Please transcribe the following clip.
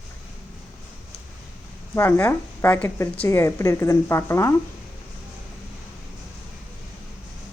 வாங்க, பேக்கெட் பிரித்து எப்படி இருக்குதுன்னு பார்க்கலாம்.